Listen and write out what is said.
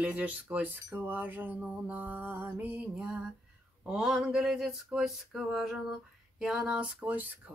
Глядишь сквозь скважину на меня. Он глядит сквозь скважину, и она сквозь скважину.